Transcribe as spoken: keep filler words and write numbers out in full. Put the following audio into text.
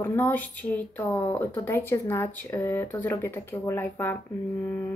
Odporności, to, to dajcie znać, to zrobię takiego live'a.